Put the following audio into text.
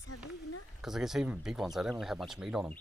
Because I guess even big ones, they don't really have much meat on them.